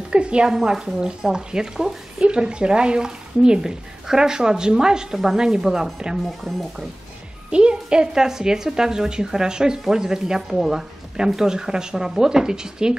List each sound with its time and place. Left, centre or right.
0.1 s speech: right
0.5 s speech: centre
6.5 s speech: centre
7.5 s speech: right